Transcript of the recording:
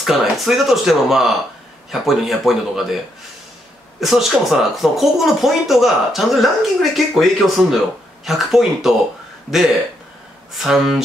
つかない。ついたとしてもまあ、100ポイント、200ポイントとかで。しかもさ、その広告のポイントが、チャンネルランキングで結構影響すんのよ。100ポイントで、30